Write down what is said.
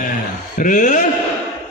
หรือ